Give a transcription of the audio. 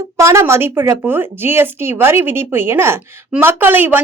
பண மதிப்பிழப்பு, GST வரி விதிப்பு என மக்களை